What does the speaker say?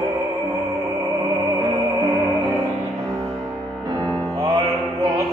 I walk.